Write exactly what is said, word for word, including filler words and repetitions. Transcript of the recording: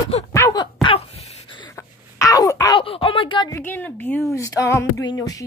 Ow! Ow! Ow! Ow! Oh my god, you're getting abused, um, Green Yoshi.